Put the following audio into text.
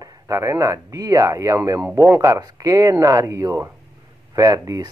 Karena dia yang membongkar skenario Ferdy.